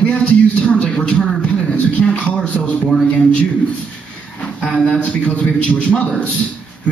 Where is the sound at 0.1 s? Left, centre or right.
Left.